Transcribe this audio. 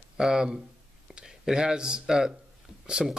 It has some